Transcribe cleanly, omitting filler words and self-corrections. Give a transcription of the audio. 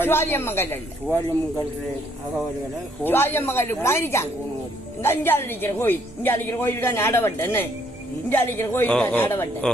சிவாஜியம்மன் கல். சிவாஜியம்மன் கல் அகவல்களை. சிவாஜியம்மன் கல் இருக்காங்க. இந்த இஞ்சால் அடிக்கிற கோயில், இஞ்சால் அடிக்கிற கோயில் தான் நாடவட்ட என்ன, இஞ்சால் அடிக்கிற கோயில் தான் நாடவட்ட.